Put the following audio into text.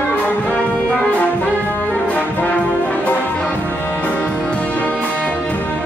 (no speech)